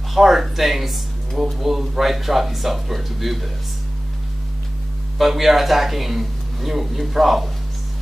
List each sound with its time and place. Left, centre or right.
0.1 s speech: centre
5.2 s speech: centre